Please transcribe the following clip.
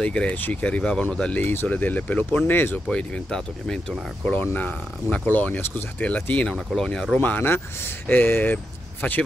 Dai greci che arrivavano dalle isole del Peloponneso, poi è diventato ovviamente una colonia, scusate, latina, una colonia romana. Faceva